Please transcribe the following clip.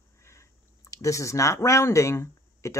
This is not rounding. It